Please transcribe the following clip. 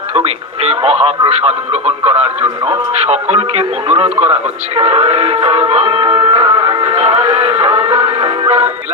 মাধ্যমে এই মহাপ্রসাদ গ্রহণ করার জন্য সকলকে অনুরোধ করা হচ্ছে।